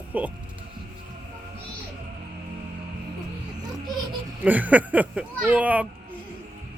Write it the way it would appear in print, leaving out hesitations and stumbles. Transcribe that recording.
우와.